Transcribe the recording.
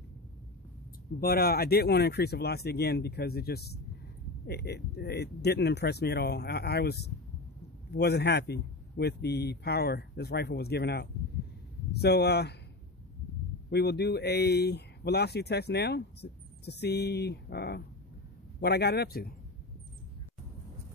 But I did want to increase the velocity again because it didn't impress me at all. I wasn't happy with the power this rifle was giving out. So we will do a velocity test now to see what I got it up to.